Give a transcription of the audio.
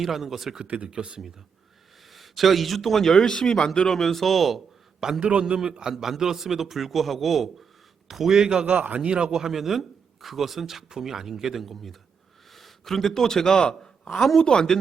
라는 것을 그때 느꼈습니다. 제가 2주 동안 열심히 만들었음에도 불구하고 도예가가 아니라고 하면은 그것은 작품이 아닌 게 된 겁니다. 그런데 또 제가 아무도 안 된다.